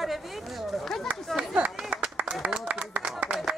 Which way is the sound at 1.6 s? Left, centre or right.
Right.